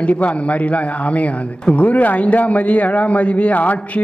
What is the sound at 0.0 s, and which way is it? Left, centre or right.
Speech, left.